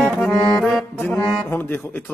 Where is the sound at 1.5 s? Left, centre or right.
Left.